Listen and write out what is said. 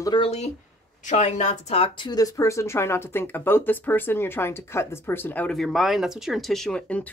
Literally trying not to talk to this person, trying not to think about this person. You're trying to cut this person out of your mind. That's what your intuition